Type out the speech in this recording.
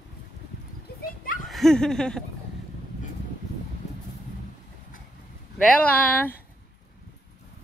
Bella.